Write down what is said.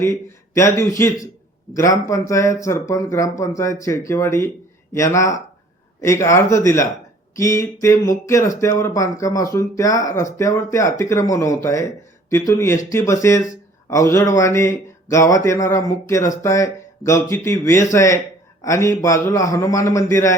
त्या दिवशीच ग्रामपंचायत सरपंच, ग्रामपंचायत शेळकेवाडी यांना एक अर्ज दिला की ते मुख्य रस्त्यावर बांधकाम असून त्या रस्त्यावर ते अतिक्रमण होत आहे. तिथून ST buses, अवजड वाहने, गावात येणारा मुख्य रस्ता आहे, गावची ती वेस आहे आणि बाजूला हनुमान मंदिर आहे.